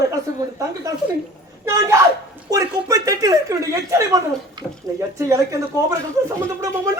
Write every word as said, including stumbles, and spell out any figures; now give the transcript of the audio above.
கலசம் கொண்டு தங்க கலசம். நான் யார்? ஒரு குப்பை தட்டில் இருக்க வேண்டிய எச்சரை போன்றவன். இந்த எச்சை எனக்கு அந்த கோபுர கலசம் சம்பந்தப்படும்.